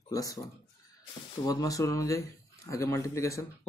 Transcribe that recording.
Plus 1। তো বদমাস rule অনুযায়ী আগে মাল্টিপ্লিকেশন।